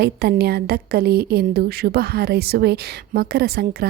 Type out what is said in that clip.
ಚೈತನ್ಯ ದಕ್ಕಲಿ ಎಂದು ಶುಭ ಹಾರೈಸುವೆ ಮಕರ ಸಂಕ್ರಾಂತಿ.